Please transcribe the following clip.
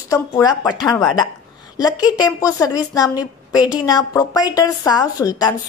Rustampura Pathanwada. Lucky tempo service નામની પેઢીના પ્રોપાઇટર શાહ સુલતાન.